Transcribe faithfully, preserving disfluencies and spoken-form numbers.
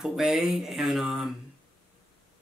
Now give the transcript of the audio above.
Away, and um,